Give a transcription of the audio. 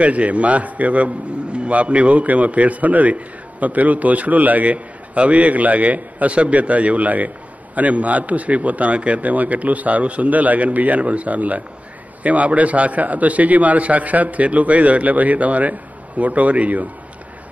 છે. મા કે બાપની વહુ કે એમાં ફેર તો નથી, પણ પેલું તોછડું લાગે, અવિવેક લાગે, અસભ્યતા જેવું લાગે. અને માતુશ્રી પોતાના કહે તેમાં કેટલું સારું સુંદર લાગે અને બીજાને પણ સારું લાગે. એમ આપણે સાક્ષાત, આ તો શ્રીજી મહારાજ સાક્ષાત છે એટલું કહી દો એટલે પછી તમારે મોટો વરી ગયો.